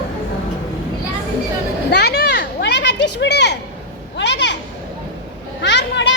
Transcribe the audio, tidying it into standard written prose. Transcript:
ದಾನು, ಒಳಗ ಹತ್ತಿಸ್ಬಿಡು, ಒಳಗ ಹಾರ್ ನೋಡ.